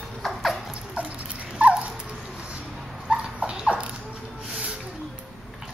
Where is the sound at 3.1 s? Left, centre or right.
Right.